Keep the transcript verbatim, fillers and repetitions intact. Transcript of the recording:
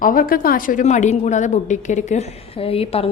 അവർക്ക് കാശ് ഒരു മടിയും കൂടാതെ ബൊട്ടിക്കർക്ക് ഈ പറഞ്ഞ.